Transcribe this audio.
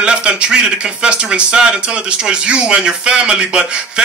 Left untreated, it can fester inside until it destroys you and your family. But